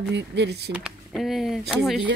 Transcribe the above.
Büyükler için. Evet ama Çizgili.